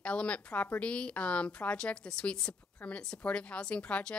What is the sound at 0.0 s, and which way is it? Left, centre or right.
A woman's voice, centre.